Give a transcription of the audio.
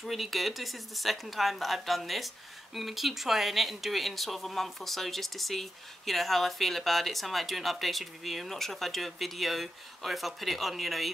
Really good. This is the second time that I've done this. I'm going to keep trying it and do it in sort of a month or so just to see, you know, how I feel about it. So I might do an updated review. I'm not sure if I do a video or if I put it on, you know,